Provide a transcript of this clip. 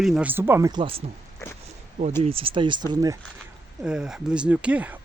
Блін, аж зубами класно. О, дивіться, з тієї сторони близнюки.